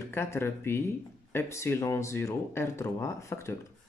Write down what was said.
4 pi epsilon 0 R3 facteur.